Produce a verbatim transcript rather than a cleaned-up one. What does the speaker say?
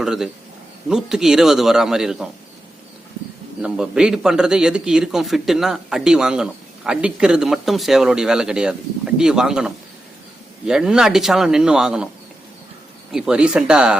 சொல்கிறது, நூற்றுக்கு இருபது வர்ற மாதிரி இருக்கும். நம்ம ப்ரீட் பண்ணுறது எதுக்கு இருக்கும் ஃபிட்டுன்னா அடி வாங்கணும். அடிக்கிறது மட்டும் சேவலுடைய வேலை கிடையாது. அடி வாங்கணும். என்ன அடித்தாலும் நின்று வாங்கணும். இப்போ ரீசெண்டாக.